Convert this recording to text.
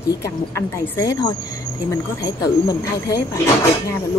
Chỉ cần một anh tài xế thôi thì mình có thể tự mình thay thế và làm việc ngay và luôn.